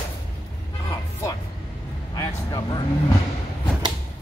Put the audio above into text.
Oh, fuck. I actually got burned.